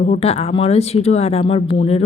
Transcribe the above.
ওটা আমারও ছিল আর আমার বোনেরও।